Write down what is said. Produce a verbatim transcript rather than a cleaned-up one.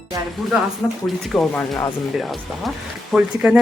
Yani burada aslında politik olman lazım biraz daha. Politika ne?